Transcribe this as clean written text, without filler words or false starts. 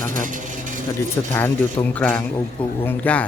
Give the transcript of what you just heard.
นะครับประดิษฐานอยู่ตรงกลางองค์ปู่องค์ย่า